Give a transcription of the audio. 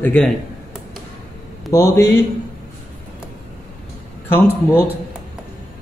Again, body, count mode.